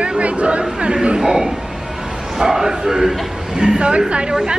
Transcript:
And Rachel in front of me. I say So excited. We're kind